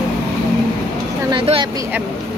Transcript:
Sana itu EPM.